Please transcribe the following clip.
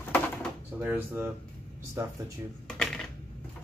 So there's the stuff that you've